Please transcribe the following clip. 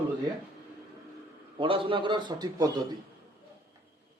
হলো যে পড়াশোনা করার সঠিক পদ্ধতি।